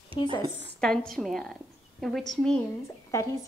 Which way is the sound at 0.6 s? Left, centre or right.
Centre.